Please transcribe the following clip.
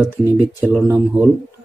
তিনিবিধ খেলৰ নাম হ'ল।